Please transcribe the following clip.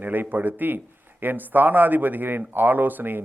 நிலைப்படுத்தி என் ஸ்தானாதிபதிகளின் ஆலோசனையை.